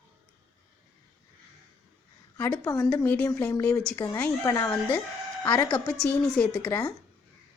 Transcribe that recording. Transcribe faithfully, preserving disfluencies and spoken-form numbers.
அடுப்பை வந்து மீடியம் ஃப்ளேம்லேயே வச்சுக்கோங்க. இப்போ நான் வந்து அரை கப்பு சீனி சேர்த்துக்கிறேன்.